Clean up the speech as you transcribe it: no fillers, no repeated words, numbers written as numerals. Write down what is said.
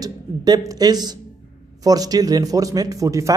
Depth is for steel reinforcement 45.